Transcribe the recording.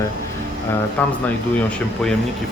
Tam znajdują się pojemniki, w